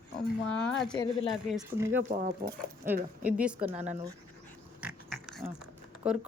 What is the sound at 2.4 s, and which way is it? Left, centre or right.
Speech, centre.